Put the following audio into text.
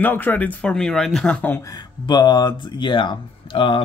No credit for me right now, but yeah.